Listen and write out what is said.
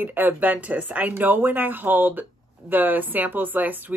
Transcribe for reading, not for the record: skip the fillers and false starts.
Aventus. I know when I hauled the samples last